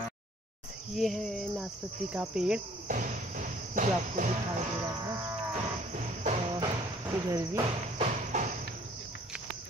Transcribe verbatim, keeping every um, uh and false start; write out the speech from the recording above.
ये है नाशपाती का पेड़ जो आपको दिखाई दे रहा है, और इधर भी।